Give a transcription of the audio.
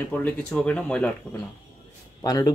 পড়লে কিছু হবে না, ময়লা আটকাবে না। পানি।